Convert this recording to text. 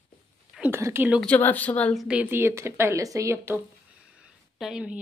घर के लोग जवाब सवाल दे दिए थे पहले से ही, अब तो टाइम ही।